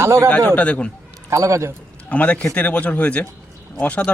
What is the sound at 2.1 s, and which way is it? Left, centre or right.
Speech, left.